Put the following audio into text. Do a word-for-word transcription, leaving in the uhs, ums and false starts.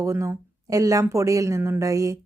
പോകുന്നു. എല്ലാം പൊടിയിൽ നിന്നുണ്ടായി.